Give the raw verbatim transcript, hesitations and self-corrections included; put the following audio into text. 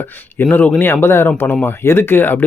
என்ன ரோகிணி, ஐம்பதாயிரம் பணமா, எதுக்கு அப்படி?